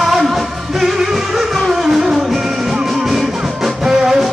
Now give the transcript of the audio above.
你。